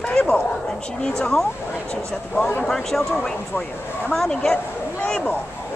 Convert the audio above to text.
Mabel, and she needs a home, and she's at the Baldwin Park Shelter waiting for you. Come on and get Mabel.